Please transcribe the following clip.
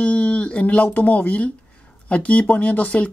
En el automóvil, aquí poniéndose el